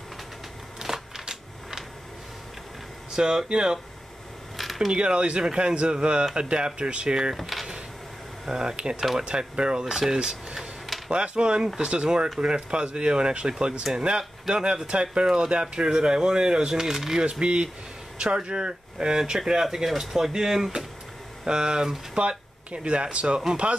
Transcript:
So, you know, when you got all these different kinds of adapters here, I can't tell what type of barrel this is. Last one, this doesn't work. We're gonna have to pause the video and actually plug this in. Now, don't have the type barrel adapter that I wanted. I was gonna use a USB charger and check it out thinking it was plugged in, but can't do that. So I'm gonna pause.